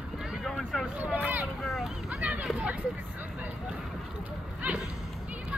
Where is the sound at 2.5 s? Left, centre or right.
Right.